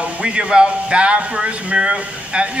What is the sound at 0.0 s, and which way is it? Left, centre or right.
Speech, right.